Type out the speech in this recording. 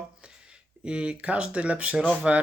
I każdy lepszy rower.